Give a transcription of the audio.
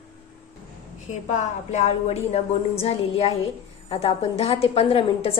हे पहा, आपल्या आळूवडी ना बनून झालेली आहे. आता आपण 10 ते 15 मिनिटं.